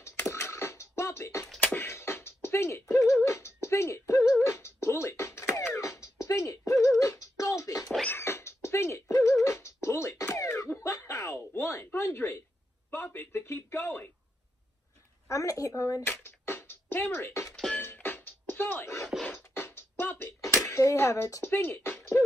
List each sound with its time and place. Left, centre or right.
0.0 s music: left
1.6 s beatboxing: left
1.9 s music: left
3.3 s beatboxing: left
5.8 s music: left
8.2 s cat: left
8.6 s a sound: left
9.2 s beatboxing: left
10.8 s a sound: left
15.2 s a sound: left
16.0 s music: left
17.7 s music: left